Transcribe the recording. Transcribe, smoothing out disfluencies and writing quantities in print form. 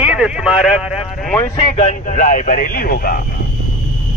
स्मारक मुंशीगंज रायबरेली होगा।